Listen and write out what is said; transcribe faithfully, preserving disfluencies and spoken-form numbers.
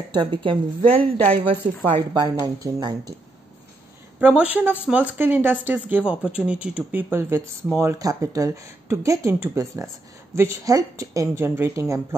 Sector became well diversified by nineteen ninety. Promotion of small scale industries gave opportunity to people with small capital to get into business, which helped in generating employment.